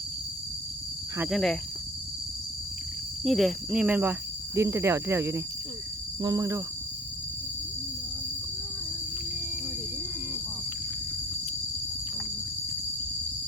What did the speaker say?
หาจังใด นี่เด้นี่แม่นบ่ดินแต่เดี่ยวแต่เดี่ยวอยู่นี่ งมมึงดู